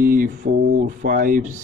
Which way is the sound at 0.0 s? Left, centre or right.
Right.